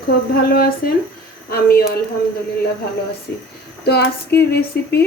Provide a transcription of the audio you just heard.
খুব ভালো আছেন। আমিও আলহামদুলিল্লাহ ভালো আছি। তো আজকের রেসিপি